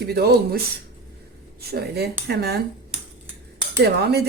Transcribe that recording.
Gibi de olmuş. Şöyle hemen devam edelim.